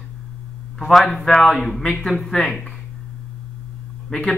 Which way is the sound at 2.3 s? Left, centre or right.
Left.